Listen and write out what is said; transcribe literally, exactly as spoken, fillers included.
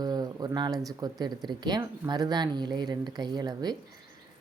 ஒரு நாலஞ்சு கொத்து எடுத்திருக்கேன். மருதாணி இலை ரெண்டு கையளவு.